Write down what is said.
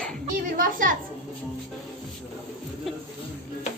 2, 1 başlat.